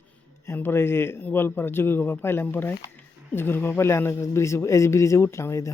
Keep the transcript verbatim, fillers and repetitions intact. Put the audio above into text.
এখন পরে এই যে গোয়ালপাড়া যোগীঘোপা পাইলাম পরে, যোগীঘোপা পাইলে ব্রিজে, এই যে ব্রিজে উঠলাম, এই।